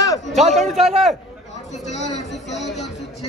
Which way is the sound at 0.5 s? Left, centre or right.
Centre.